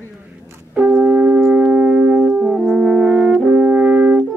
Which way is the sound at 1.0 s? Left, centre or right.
Centre.